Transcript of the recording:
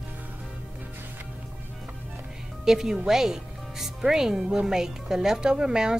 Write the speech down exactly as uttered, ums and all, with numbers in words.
If you wait, spring will make the leftover mounds.